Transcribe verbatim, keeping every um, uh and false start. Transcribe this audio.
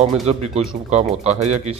में जब भी कोई शुभ काम होता है या किसी।